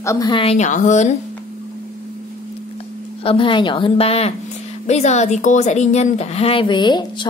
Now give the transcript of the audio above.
Âm 2 nhỏ hơn 3. Bây giờ thì cô sẽ đi nhân cả hai vế cho.